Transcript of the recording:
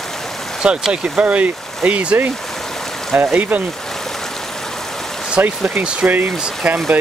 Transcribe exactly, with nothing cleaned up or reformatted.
So take it very easy. Uh, even safe looking streams can be.